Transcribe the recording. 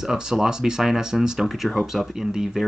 Of Psilocybe cyanescens. Don't get your hopes up in the very